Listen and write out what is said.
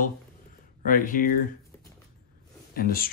Right here, and the